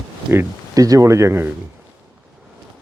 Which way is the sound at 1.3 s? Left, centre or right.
Right.